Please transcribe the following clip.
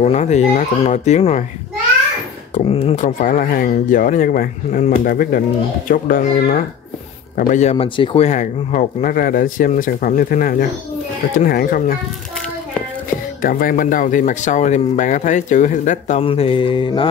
Của nó thì nó cũng nổi tiếng rồi, cũng không phải là hàng dở đó nha các bạn, nên mình đã quyết định chốt đơn với nó. Và bây giờ mình sẽ khui hạt hột nó ra để xem sản phẩm như thế nào nha, có chính hãng không nha. Cạm vang ban đầu thì mặt sau thì bạn có thấy chữ Destom thì nó.